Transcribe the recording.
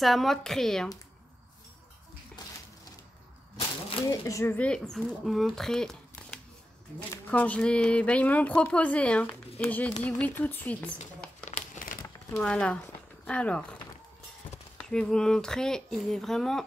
C'est à moi de créer, hein. Et je vais vous montrer quand je l'ai... Ben, ils m'ont proposé, hein, et j'ai dit oui tout de suite. Voilà. Alors, je vais vous montrer. Il est vraiment